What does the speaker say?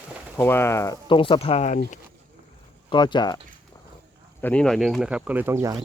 เพราะว่าตรงสะพาน ก็จะ อันนี้หน่อยนึงนะครับ ก็เลยต้องย้าย